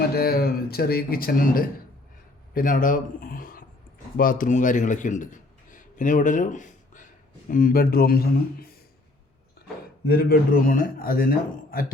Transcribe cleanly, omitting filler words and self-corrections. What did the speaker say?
മറ്റേ ചെറിയ കിച്ചണുണ്ട്. പിന്നെ അവിടെ ബാത്റൂമും കാര്യങ്ങളൊക്കെ ഉണ്ട്. പിന്നെ ഇവിടെ ഒരു ബെഡ്റൂംസാണ്. ഇതൊരു ബെഡ്റൂമാണ്. അതിന്.